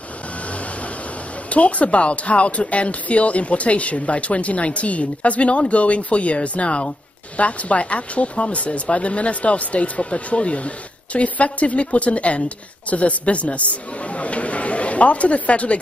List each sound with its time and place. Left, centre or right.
1.5 s speech: left